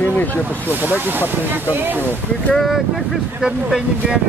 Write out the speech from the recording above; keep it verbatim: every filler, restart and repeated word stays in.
Energia para o senhor, como é que isso está prejudicando o senhor? Fica difícil, porque não tem ninguém ali.